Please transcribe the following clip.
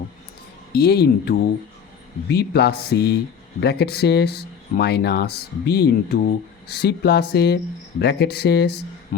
A into B plus C bracket শেষ minus B into C plus A bracket শেষ।